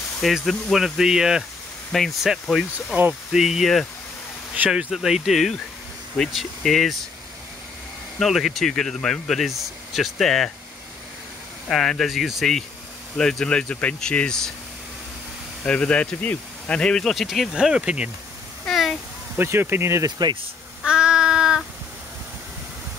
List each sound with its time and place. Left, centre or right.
0.2 s speech: centre
1.9 s speech: centre
8.2 s speech: centre
11.7 s speech: centre
15.6 s speech: centre
18.7 s a sound: centre
19.3 s speech: right
20.8 s child singing: centre